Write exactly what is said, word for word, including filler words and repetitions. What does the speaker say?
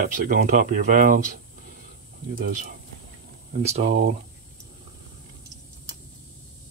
Caps that go on top of your valves. Get those installed.